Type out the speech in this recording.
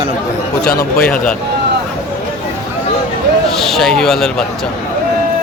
95,000। শাহিওয়ালের বাচ্চা।